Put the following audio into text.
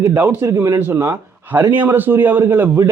doubts இருக்கும் என்னன்னு சொன்னா, ஹரிணி அமரசூரிய அவர்களை விட